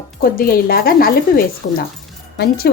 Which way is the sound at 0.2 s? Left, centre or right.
Left.